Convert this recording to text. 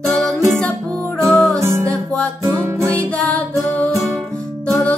Todos mis apuros dejo a tu cuidado. Todos.